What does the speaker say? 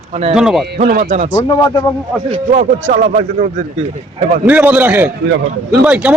মানে ধন্যবাদ। ধন্যবাদ জানাচ্ছি। ধন্যবাদ এবং অশেষ দোয়া করছি আল্লাহ পাক যেন ওদেরকে হেফাজত নিরাপদে রাখে। নিরাপদে। ভাই কেমন?